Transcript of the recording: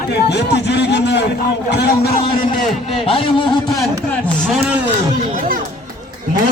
എത്തിച്ചിരിക്കുന്നു. കടമ്പനാടിന്റെ അരുമുപുത്രൻ Sunil.